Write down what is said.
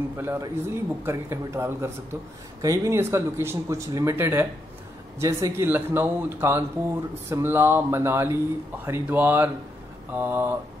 पहले और easily book करके कहीं भी ट्रैवल कर सकते हो। कहीं भी नहीं, इसका लोकेशन कुछ लिमिटेड है, जैसे कि लखनऊ, कानपुर, शिमला, मनाली, हरिद्वार,